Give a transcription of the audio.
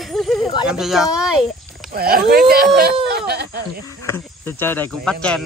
Gọi là biết chơi. Trò chơi này cũng bắt chen.